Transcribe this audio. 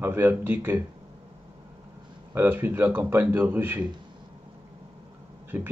Avait abdiqué à la suite de la campagne de Russie. C'est